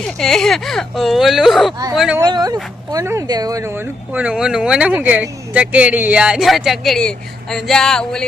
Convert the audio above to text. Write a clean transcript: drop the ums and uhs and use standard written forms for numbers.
ઓલું ઓનું ઓનું ઓનું ઓનું શું કહેવાય? ઓનું ઓનું ઓનું ઓનું ઓને શું કહેવાય? ચકેડી. આ જા ચકેડી. અને જા ઓલી.